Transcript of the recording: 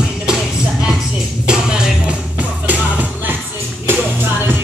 In the mix of action. If I'm not at home, puffin' live, relaxing. New York got it.